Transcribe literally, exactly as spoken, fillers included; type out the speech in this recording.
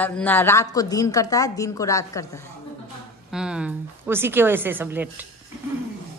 ना रात को दिन करता है, दिन को रात करता है। हम्म उसी के वजह से सब लेट।